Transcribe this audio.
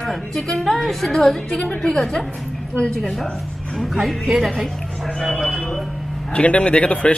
চিকেনটা সিদ্ধ হয়েছে, চিকেনটা ঠিক আছে। চিকেনটা খাই, খেয়ে দেখাই। চিকেনটা এমনি দেখে তো ফ্রেশ।